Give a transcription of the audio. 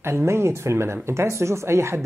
الميت في المنام، انت عايز تشوف اي حد.